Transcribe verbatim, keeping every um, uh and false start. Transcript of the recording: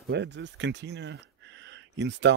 Let's just continue install.